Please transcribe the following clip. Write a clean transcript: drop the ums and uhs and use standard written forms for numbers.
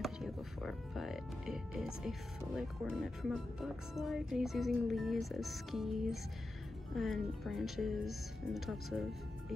Video before, but it is a Flik ornament from A Bug's Life, and he's using leaves as skis and branches and the tops of a